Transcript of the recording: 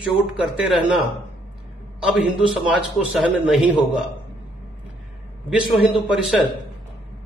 चोट करते रहना अब हिंदू समाज को सहन नहीं होगा। विश्व हिंदू परिषद।